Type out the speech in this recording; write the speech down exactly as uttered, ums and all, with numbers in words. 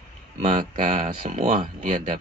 maka semua dia dapat.